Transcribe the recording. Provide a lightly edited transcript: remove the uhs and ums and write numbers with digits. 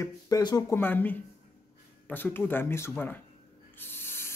Personnes comme amis. Parce que trop d'amis souvent là.